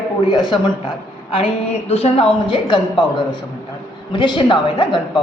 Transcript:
पोळी असं म्हणतात आणि दुसरं नाव म्हणजे गन पावडर असं म्हणतात. म्हणजे असे नाव आहे ना गन पावडर.